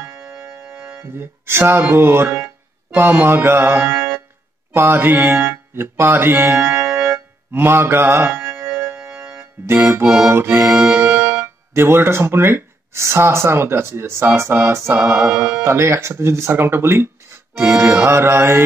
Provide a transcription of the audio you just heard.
সাগর পামাগা পারি পারি মাগা দেব রে। দেবরেটা সম্পূর্ণ সা সার মধ্যে আছে, সা সা সা। তাহলে একসাথে যদি সারগামটা বলি, তীর হারায়।